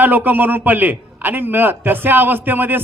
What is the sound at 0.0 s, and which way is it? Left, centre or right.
A man's voice, right.